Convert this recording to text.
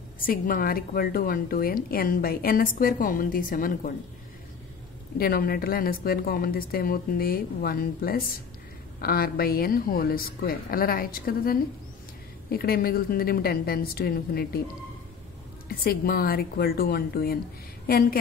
Sigma r equal to 1 to n, n by n square common తీసామనుకోండి. డినామినేటర్లో N square common తీస్తే ఏమవుతుంది? 1 plus r by n whole square. అలా రాయొచ్చు కదా దాన్ని. ఇక్కడ ఏం మిగులుతుంది? Limit n tends to infinity sigma r equal to 1 to n, n.